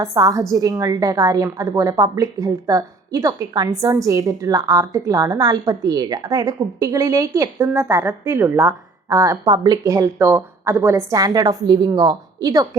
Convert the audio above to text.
സാഹചര്യങ്ങളുടെ കാര്യം, അതുപോലെ പബ്ലിക് ഹെൽത്ത്, ഇതൊക്കെ കൺസേൺ ചെയ്തിട്ടുള്ള ആർട്ടിക്കിളാണ് 47. അതായത് കുട്ടികളിലേക്ക് എത്തുന്ന തരത്തിലുള്ള പബ്ലിക് ഹെൽത്തോ അതുപോലെ സ്റ്റാൻഡേർഡ് ഓഫ് ലിവിങ്ങോ ഇതൊക്കെ.